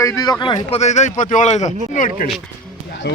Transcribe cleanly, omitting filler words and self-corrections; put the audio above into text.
5 ಕಣ, 25, 27 ಇದೆ ನೋಡ್ಕೊಳ್ಳಿ.